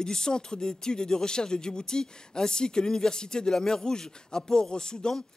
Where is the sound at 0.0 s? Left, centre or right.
Centre.